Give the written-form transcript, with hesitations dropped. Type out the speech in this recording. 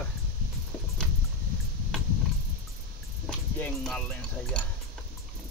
Jengallensa ja.